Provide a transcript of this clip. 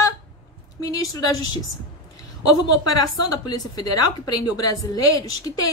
Ministro da Justiça. Houve uma operação da Polícia Federal que prendeu brasileiros que